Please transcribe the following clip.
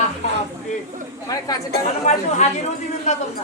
মানে কাছে। মানে হাজির দিবেন না তোমরা।